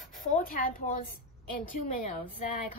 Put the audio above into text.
4 tadpoles and 2 minnows that I